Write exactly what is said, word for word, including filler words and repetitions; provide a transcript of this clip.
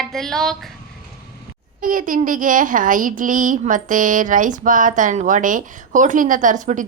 The vlog. ತಿಂಡಿಗೆ ಇಡ್ಲಿ ಮತ್ತು rice Baat and vada ಹೋಟ್ಲಿಂದ ತರಿಸ್ಬಿಟ್ಟಿದ್ದು.